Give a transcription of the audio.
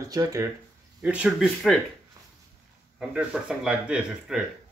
Check it. It should be straight, 100% like this, straight.